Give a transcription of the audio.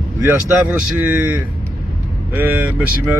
Διασταύρωση μεσημερών.